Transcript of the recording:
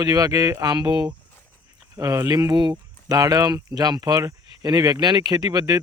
જેવા કે આંબો, લીંબુ, દાડમ, જામફળ, એની વૈજ્ઞાનિક ખેતી પદ્ધતિ.